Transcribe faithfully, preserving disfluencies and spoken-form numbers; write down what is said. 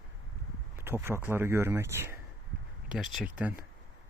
Bu toprakları görmek gerçekten.